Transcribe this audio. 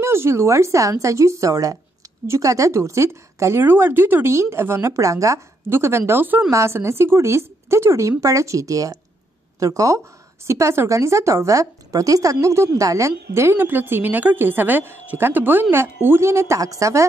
U zhvilluar seanca gjyqësore. Gjykata e Durrësit ka liruar dy të rinjtë e vënë në pranga, duke vendosur masën e sigurisë detyrim paraqitjeje. Ndërkohë, sipas organizatorëve, protestat nuk do të ndalen deri në plotësimin e kërkesave që kanë të bëjnë me uljen e taksave.